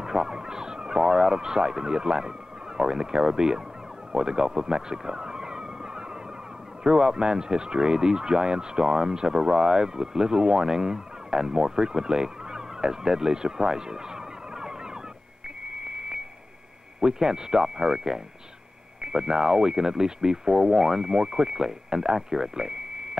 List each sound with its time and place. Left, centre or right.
0.0 s speech: right
4.1 s vehicle: right
6.8 s speech: right
11.9 s emergency vehicle: right
15.7 s a sound: right
17.0 s speech: right